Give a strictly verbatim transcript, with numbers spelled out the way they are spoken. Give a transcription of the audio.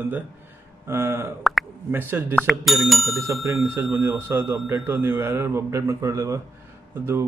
ಅಂದರೆ message disappearing ಅಂತ, disappearing message ಬಂದಿದೆ ಹೊಸದು ಅಪ್ಡೇಟು. ನೀವು ಯಾರ್ಯಾರು ಅಪ್ಡೇಟ್ ಮಾಡ್ಕೊಳ್ಳಿಲ್ವ ಅದು.